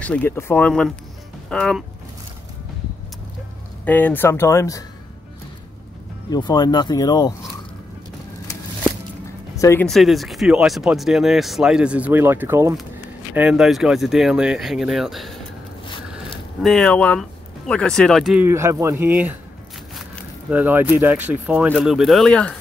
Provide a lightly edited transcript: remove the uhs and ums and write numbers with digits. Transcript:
Actually get to find one, and sometimes you'll find nothing at all. So you can see there's a few isopods down there, slaters as we like to call them, and those guys are down there hanging out. Now, like I said, I do have one here that I did actually find a little bit earlier.